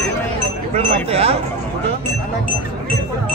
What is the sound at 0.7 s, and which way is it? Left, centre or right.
Speech, centre.